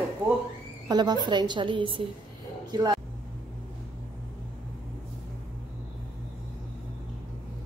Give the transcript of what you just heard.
Olha pra frente, Alice. Que lá.